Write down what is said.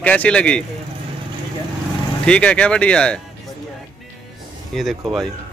कैसी लगी? ठीक है क्या? बढ़िया है। ये देखो भाई।